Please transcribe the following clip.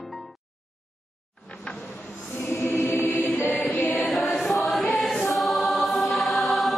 Si te quiero es porque sos.